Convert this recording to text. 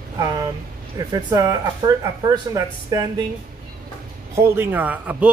If it's a person that's standing, holding a book.